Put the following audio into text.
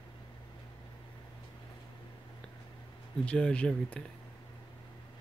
We judge everything.